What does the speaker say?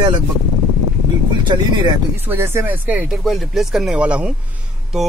लगभग बिल्कुल चल ही नहीं रहा है। तो इस वजह से मैं इसका heater coil replace करने वाला हूँ। तो।